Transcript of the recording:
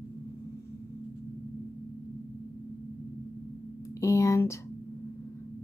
And